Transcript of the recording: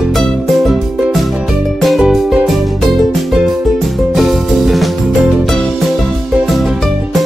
(no speech)